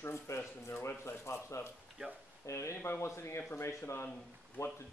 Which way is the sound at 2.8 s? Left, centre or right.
Left.